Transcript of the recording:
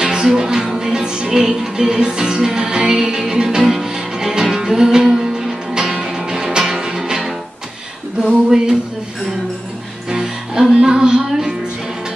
So I'ma take this time and go with the flow of my heart.